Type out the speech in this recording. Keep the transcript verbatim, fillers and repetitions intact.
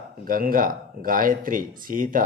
Ganga, Gayatri, Sita.